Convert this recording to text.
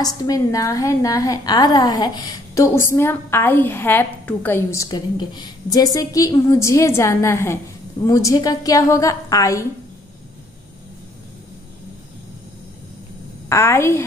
Last में ना है, ना है आ रहा है तो उसमें हम I have to का यूज करेंगे। जैसे कि मुझे जाना है, मुझे का क्या होगा, आई।